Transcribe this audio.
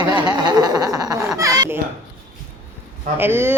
എല്ലാ.